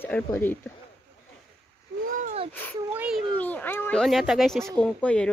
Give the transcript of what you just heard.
CR po dito. Look, swimming. I want Doon yata guys is Kungkoy. Eh.